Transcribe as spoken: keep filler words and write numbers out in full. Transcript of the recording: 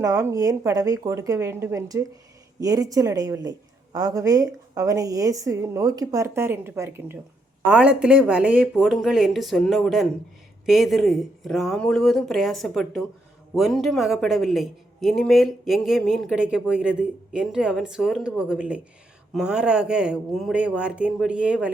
நாம் ஏன் படவை கொடுக்க வேண்டும் என்று எரிச்சல் அடையவில்லை. ஆகவே அவனை இயேசு நோக்கி பார்த்தார் என்று பார்க்கின்றோம். ஆழத்திலே வலையை போடுங்கள் என்று சொன்னவுடன் பேதுரு ராம் முழுவதும் பிரயாசப்பட்டும் ஒன்றும் அகப்படவில்லை. இனிமேல் எங்கே மீன் கிடைக்கப் போகிறது என்று அவன் சோர்ந்து போகவில்லை. மாறாக உம்முடைய வார்த்தையின்படியே வலை.